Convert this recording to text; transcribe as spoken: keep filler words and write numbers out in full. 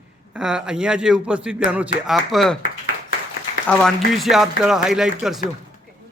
અ, અહીંયા જે ઉપસ્થિત બહેનો છે, આપ આ વાનગી વિશે આપ જરા હાઇલાઇટ કરશો.